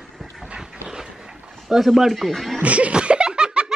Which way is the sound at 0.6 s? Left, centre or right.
Right.